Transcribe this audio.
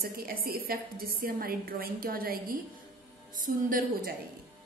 सके, ऐसे इफेक्ट जिससे हमारी ड्राइंग क्या हो जाएगी, सुंदर हो जाएगी।